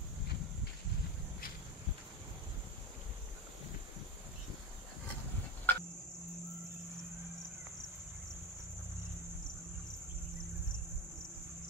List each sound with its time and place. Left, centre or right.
5.7 s cricket: left